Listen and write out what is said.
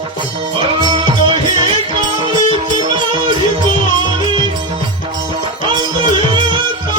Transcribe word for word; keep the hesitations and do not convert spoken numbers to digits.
अंग ही काळीच नाही कोरी, अंग ही.